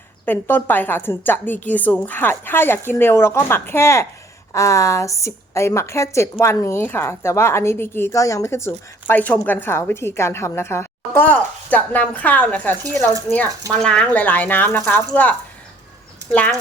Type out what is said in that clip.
เป็นต้นไปค่ะ ถึงจะดีกรีสูงค่ะถ้าอยากกินเร็วเราก็หมักแค่ หมักแค่ 7 วันนี้ค่ะ แต่ว่าอันนี้ดีกรีก็ยังไม่ขึ้นสูงไปชมกันค่ะวิธีการทำนะคะ ก็จะนำข้าวนะคะ ที่เราเนี่ยมาล้างหลาย ๆ น้ำนะคะ เพื่อ ล้าง